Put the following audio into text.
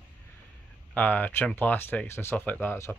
trim plastics and stuff like that. So I